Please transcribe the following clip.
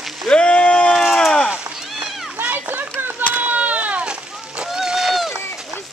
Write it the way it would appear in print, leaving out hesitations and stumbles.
Yeah! Nice.